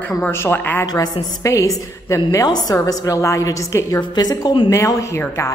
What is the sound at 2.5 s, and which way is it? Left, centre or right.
Speech, left.